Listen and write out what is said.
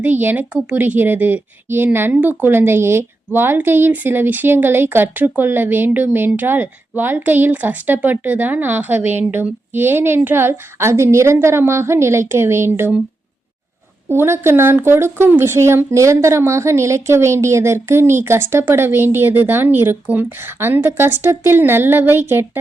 எனக்கு புரிகிறது. என் அன்பு குழந்தையே, வாழ்க்கையில் சில விஷயங்களை கற்றுக்கொள்ள வேண்டும் என்றால் வாழ்க்கையில் கஷ்டப்பட்டுதான் ஆக வேண்டும். ஏனென்றால் அது நிரந்தரமாக நிலைக்க வேண்டும். உனக்கு நான் கொடுக்கும் விஷயம் நிரந்தரமாக நிலைக்க வேண்டியதற்கு நீ கஷ்டப்பட வேண்டியதுதான் இருக்கும். அந்த கஷ்டத்தில் நல்லவை கெட்ட.